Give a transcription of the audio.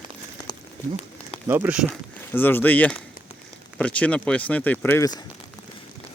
Ну, добре, що завжди є причина пояснити і привід.